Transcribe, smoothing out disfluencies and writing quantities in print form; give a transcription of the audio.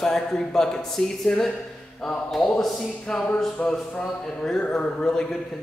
Factory bucket seats in it. All the seat covers, both front and rear, are in really good condition.